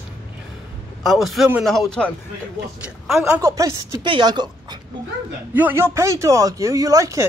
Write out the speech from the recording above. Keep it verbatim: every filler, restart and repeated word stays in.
I was filming the whole time. No, you wasn't. I, I've got places to be. I've got. Well, go then. You're, you're paid to argue. You like it.